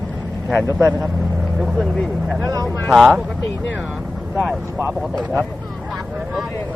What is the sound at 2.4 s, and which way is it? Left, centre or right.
Speech, right.